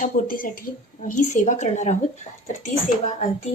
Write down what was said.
पूर्तीसाठी ही सेवा करणार आहोत. तर ती सेवा ती.